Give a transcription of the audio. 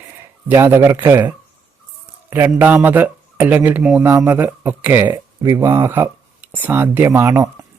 ജാതകർക്ക് രണ്ടാമത് അല്ലെങ്കിൽ മൂന്നാമത് ഒക്കെ വിവാഹ സാധ്യമാണോ?